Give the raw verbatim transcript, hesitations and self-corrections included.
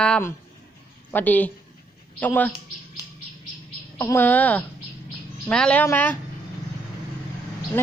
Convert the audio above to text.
ม หวัดดี ยกมือ ยกมือ มาแล้วมา